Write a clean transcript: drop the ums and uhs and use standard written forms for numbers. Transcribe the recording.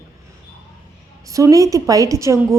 సునీతి పైటి చెంగు.